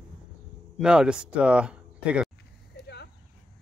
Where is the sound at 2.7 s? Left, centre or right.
Left.